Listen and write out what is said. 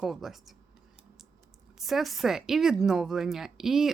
Область. Це все і відновлення, і